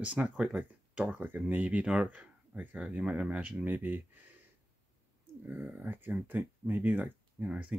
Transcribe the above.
It's not quite like dark, like a navy dark, like you might imagine. Maybe I can think maybe like, you know, I think.